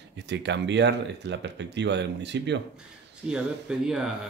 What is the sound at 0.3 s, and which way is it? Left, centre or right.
Speech, right.